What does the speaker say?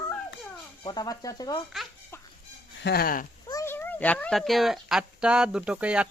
কটা বাচ্চা আছে গো? হ্যাঁ, একটাকে আটটা, দুটোকে।